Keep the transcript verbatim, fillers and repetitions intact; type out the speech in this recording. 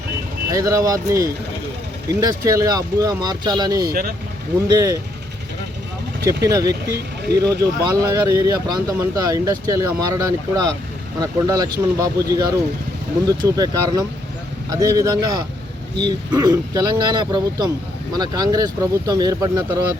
హైదరాబాద్ని ఇండస్ట్రియల్గా హబ్బుగా మార్చాలని ముందే చెప్పిన వ్యక్తి. ఈరోజు బాల్నగర్ ఏరియా ప్రాంతం అంతా ఇండస్ట్రియల్గా మారడానికి కూడా మన కొండా లక్ష్మణ్ బాపూజీ గారు ముందు చూపే కారణం. అదేవిధంగా ఈ తెలంగాణ ప్రభుత్వం, మన కాంగ్రెస్ ప్రభుత్వం ఏర్పడిన తర్వాత.